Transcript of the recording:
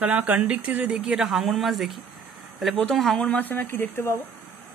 তাহলে আমরা কন্ড্রিকথিস যদি দেখি, এটা হাঙর মাছ দেখি, তাহলে প্রথম হাঙর মাছে আমরা কি দেখতে পাবো?